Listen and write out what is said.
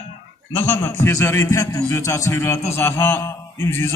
Na hla nathlie zy reithaituh zy cha chhy ra ta za ha, eima zi.